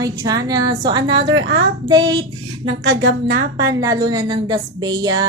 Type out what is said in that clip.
My channel. So another update ng kaganapan, lalo na ng DustBia.